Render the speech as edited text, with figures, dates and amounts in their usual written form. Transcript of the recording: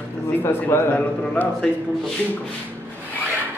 No está escuadra. Está al otro lado, 6.5.